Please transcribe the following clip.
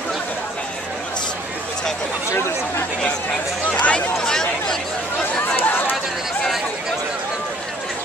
What's happening?